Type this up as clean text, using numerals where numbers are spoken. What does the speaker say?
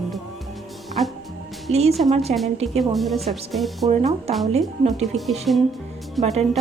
আর please আমার চ্যানেলটিকে বন্ধুরা সাবস্ক্রাইব করে নাও, তাহলে নোটিফিকেশন বাটনটা।